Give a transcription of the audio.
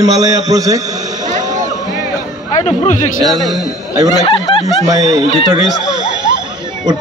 Himalaya Project. And I would like to introduce my guitarist.